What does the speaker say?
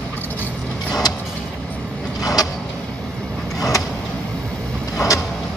(no speech)